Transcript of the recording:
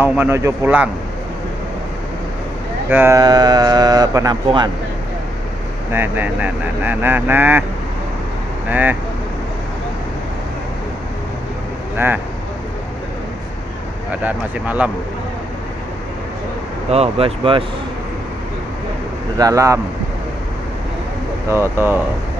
Mau menuju pulang ke penampungan. Nah, nah, nah. Nah. Keadaan masih malam. Tuh bus-bus di dalam. Tuh, tuh.